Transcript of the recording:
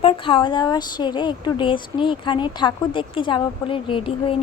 এবার খাওয়া দাওয়া সেরে একটু রেস্ট নিয়ে এখানে ঠাকুর দেখতে যাবো বলে রেডি হয়ে।